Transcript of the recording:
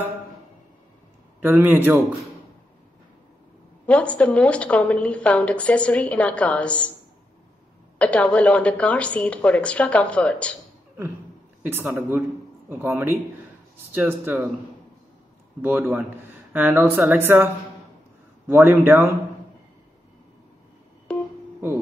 Tell me a joke. What's the most commonly found accessory in our cars? A towel on the car seat for extra comfort. It's not a good comedy. It's just a bored one. And also, Alexa, volume down. Oh.